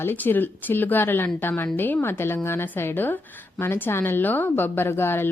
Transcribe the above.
చిల్లుగారెలు అంటామండి మా తెలంగాణ సైడ్. మన ఛానల్లో బొబ్బరి గారెలు.